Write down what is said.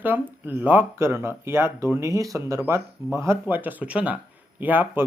Log करणं या दोन्हीही संदर्भात महत्त्वाच्या सूचना या.